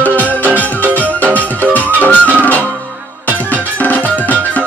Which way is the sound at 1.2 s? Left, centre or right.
Left.